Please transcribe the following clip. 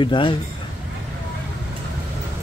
No.